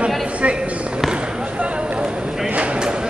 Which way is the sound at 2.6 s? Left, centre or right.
Right.